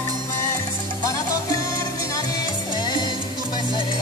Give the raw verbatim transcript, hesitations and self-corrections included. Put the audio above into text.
Para tocar mi nariz en tu pecera.